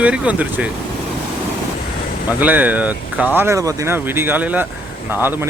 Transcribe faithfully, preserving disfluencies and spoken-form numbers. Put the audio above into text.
வரைக்கும் வந்துருச்சு மக்களே. காலையில் பார்த்தீங்கன்னா விடி காலையில் நாலு மணி.